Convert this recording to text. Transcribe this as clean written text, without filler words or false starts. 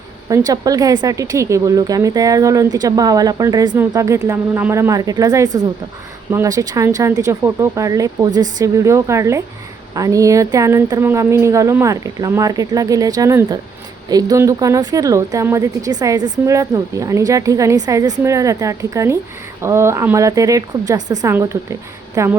पण चप्पल घ्यायसाठी ठीक आहे बोललो की आम्ही तयार झालो आणि तिच्या भावाला पण ड्रेस नव्हता घेतला, म्हणून आम्हाला मार्केटला जायचंच होतं. मग असे छान छान तिचे फोटो काढले, पोजेसचे व्हिडिओ काढले आणि त्यानंतर मग आम्ही निघालो मार्केटला. मार्केटला गेल्याच्यानंतर एक दोन दुकानं फिरलो, त्यामध्ये तिची सायझेस मिळत नव्हती आणि ज्या ठिकाणी सायझेस मिळाल्या त्या ठिकाणी आम्हाला ते रेट खूप जास्त सांगत होते, त्यामुळे.